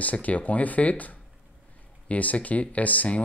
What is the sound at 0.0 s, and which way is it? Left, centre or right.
Speech, left.